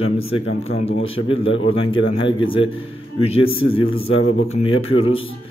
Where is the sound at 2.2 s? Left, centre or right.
Left.